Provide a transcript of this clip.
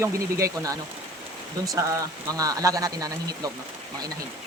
Yung binibigay ko na ano, dun sa mga alaga natin na nangingitlog, no, mga inahin.